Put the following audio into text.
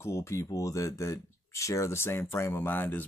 cool people that share the same frame of mind as